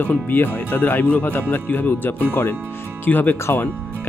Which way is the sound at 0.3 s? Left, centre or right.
Left.